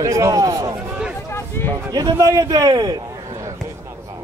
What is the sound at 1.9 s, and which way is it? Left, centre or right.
A man's voice, right.